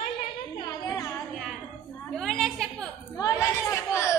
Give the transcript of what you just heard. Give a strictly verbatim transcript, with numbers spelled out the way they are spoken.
ಏಳನೇ ಸ್ಟೆಪ್. ಏಳನೇ ಸ್ಟೆಪ್.